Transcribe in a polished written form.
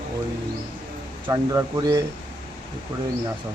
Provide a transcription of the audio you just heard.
ওই চাংদরা করে নিয়ে আসা।